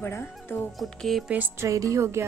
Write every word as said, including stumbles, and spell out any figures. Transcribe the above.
बड़ा। तो कूट के पेस्ट रेडी हो गया।